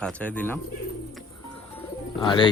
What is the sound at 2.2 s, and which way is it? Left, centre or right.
Speech, centre.